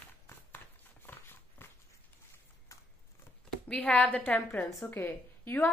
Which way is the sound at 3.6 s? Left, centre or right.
Centre.